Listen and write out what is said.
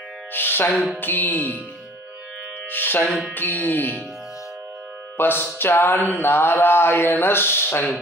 Shanki Shanki Paschan Narayana.